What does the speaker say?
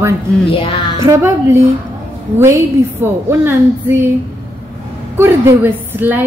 Probably way before o na ntse kore they were.